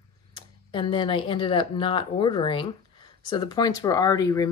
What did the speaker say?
And then I ended up not ordering. So the points were already